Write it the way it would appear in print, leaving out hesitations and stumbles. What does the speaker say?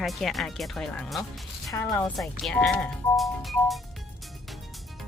เกียร์ R เกียร์ถอยหลังเนาะถ้าเราใส่เกียร์ R